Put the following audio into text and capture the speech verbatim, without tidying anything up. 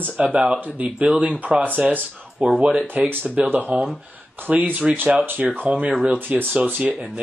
About the building process or what it takes to build a home, please reach out to your Cohlmia Realty associate and they